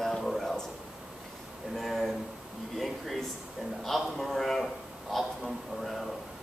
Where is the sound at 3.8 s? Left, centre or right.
Centre.